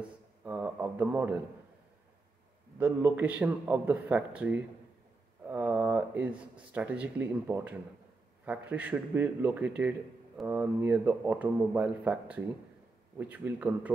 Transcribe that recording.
Of the model. The location of the factory is strategically important. Factory should be located near the automobile factory, which will control.